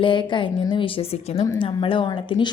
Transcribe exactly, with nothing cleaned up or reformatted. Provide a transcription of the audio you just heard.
കഴിഞ്ഞെന്ന് വിശ്വസിക്കുന്നു. നമ്മൾ ഓണത്തിന്.